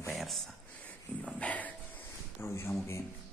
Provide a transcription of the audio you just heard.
Persa, quindi vabbè. Però diciamo che.